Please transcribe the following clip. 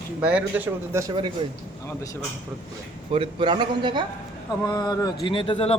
ভাইয়ের উদ্দেশ্যে বলতে, দেশে বাড়ি কই? আমার দেশের বাসা ফরিদপুরে। ফরিদপুর। আপনার কোন জায়গা? আমার ঝিনাইদহ জেলা।